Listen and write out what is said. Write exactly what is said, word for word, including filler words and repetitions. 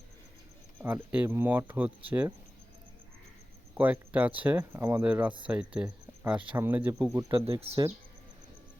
আর এই মঠ হচ্ছে কয়েকটা আছে আমাদের রাজশাহীতে। আর সামনে যে পুকুরটা দেখছেন।